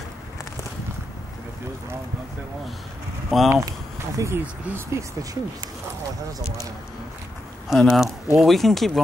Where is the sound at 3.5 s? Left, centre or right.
Right.